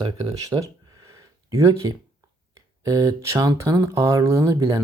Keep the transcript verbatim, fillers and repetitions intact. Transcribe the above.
Arkadaşlar. Diyor ki e, çantanın ağırlığını bilen